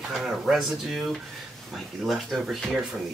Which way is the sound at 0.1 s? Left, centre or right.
Centre.